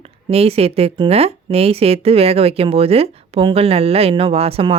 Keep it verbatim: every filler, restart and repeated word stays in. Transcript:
நெய் சேர்த்துக்குங்க. நெய் சேர்த்து வேக வைக்கும்போது பொங்கல் நல்லா இன்னும் வாசமாக.